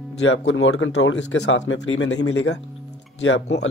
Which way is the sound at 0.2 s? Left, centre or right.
Left.